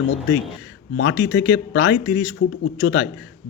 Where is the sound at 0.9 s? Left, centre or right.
Left.